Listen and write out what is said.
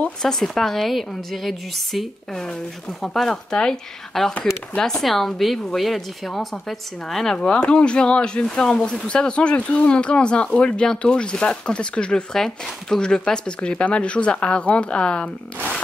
Ça c'est pareil, on dirait du C, je comprends pas leur taille, alors que là c'est un B, vous voyez la différence en fait, ça n'a rien à voir. Donc je vais me faire rembourser tout ça, de toute façon je vais tout vous montrer dans un haul bientôt, je sais pas quand est-ce que je le ferai, il faut que je le fasse parce que j'ai pas mal de choses à rendre, à